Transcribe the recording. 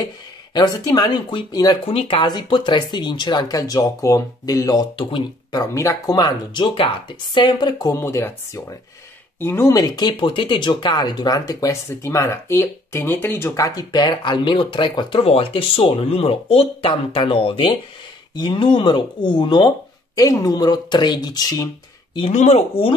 È una settimana in cui in alcuni casi potreste vincere anche al gioco del lotto, quindi però mi raccomando, giocate sempre con moderazione. I numeri che potete giocare durante questa settimana, e teneteli giocati per almeno 3-4 volte, sono il numero 89, il numero 1 e il numero 13. Il numero 1